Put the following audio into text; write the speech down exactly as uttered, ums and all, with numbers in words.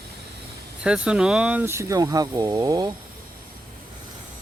새순은 식용하고.